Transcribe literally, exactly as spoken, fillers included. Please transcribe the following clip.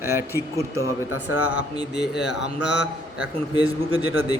ঠিক করতে হবে। তাছাড়া আপনি আমরা এখন ফেসবুকে যেটা দেখি।